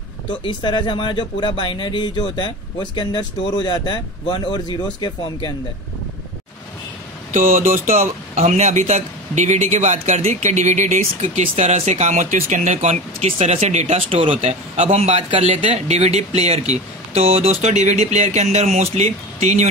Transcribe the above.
तो इस तरह से हमारा जो पूरा बाइनरी जो होता है वो इसके अंदर स्टोर हो जाता है 1 और 0 के फॉर्म के अंदर। तो दोस्तों अब हमने अभी तक डीवीडी की बात कर दी कि डीवीडी डिस्क किस तरह से काम होती है, उसके अंदर कौन किस तरह से डेटा स्टोर होता है। अब हम बात कर लेते हैं डीवीडी प्लेयर की। तो दोस्तों डीवीडी प्लेयर के अंदर मोस्टली 3